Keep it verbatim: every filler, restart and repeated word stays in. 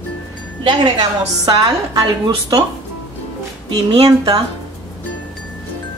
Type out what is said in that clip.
Le agregamos sal al gusto, pimienta.